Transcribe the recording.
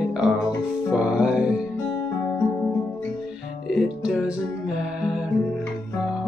I'll fight. It doesn't matter now.